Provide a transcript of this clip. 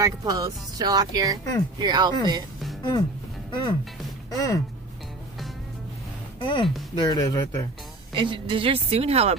I could post. Show off your outfit. There it is, right there. And does your suit have a